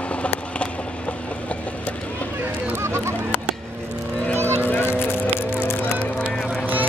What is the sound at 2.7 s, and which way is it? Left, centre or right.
Run, right.